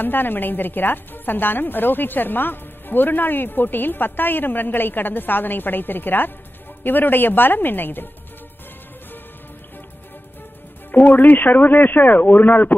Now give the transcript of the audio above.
சந்தானம் இணைந்திருக்கிறார். சந்தானம், ரோஹித் சர்மா ஒரு நாள் போட்டியில் 10,000 ரன்களை கடந்து சாதனை படைத்திருக்கிறார். இவருடைய பலம் என்ன இதில்? பூங்குழலி, சர்வதேச ஒருநாள்.